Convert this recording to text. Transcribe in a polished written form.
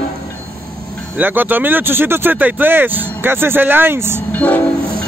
La 4833, KCC Lines.